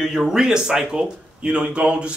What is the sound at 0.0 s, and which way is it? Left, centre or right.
Speech, centre.